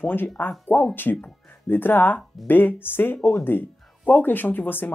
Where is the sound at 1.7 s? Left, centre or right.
Left.